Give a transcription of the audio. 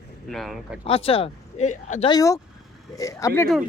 না, আমার কাছে। আচ্ছা, যাই হোক, আপনি একটু।